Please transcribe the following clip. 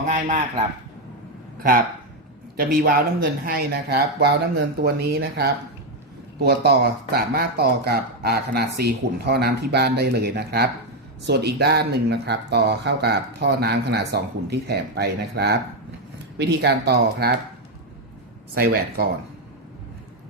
ง่ายมากครับ ครับ จะมีวาล์วน้ำเงินให้นะครับ วาล์วน้ำเงินตัวนี้นะครับ ตัวต่อสามารถต่อกับขนาด 4 หุ่นท่อน้ำที่บ้านได้เลยนะครับ ส่วนอีกด้านหนึ่งนะครับ ต่อเข้ากับท่อน้ำขนาด 2 หุ่นที่แถมไปนะครับ วิธีการต่อครับ ใส่แหวนก่อน